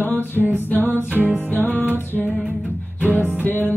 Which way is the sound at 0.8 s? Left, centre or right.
Right.